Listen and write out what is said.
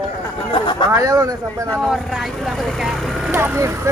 Bahaya loh nek sampai nano. Ora, iki lho aku dikek.